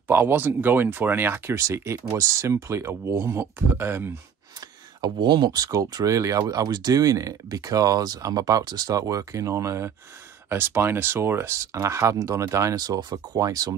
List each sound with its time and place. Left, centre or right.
0.1 s speech: right
4.6 s speech: right
12.8 s speech: right